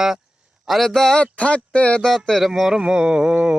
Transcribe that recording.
আরে দাঁত থাকতে দাঁতের মর্ম।